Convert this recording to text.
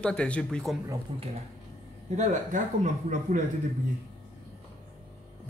Toi, tes yeux brillent comme l'ampoule qu'elle a. Regarde, regarde comme l'ampoule est en train de briller.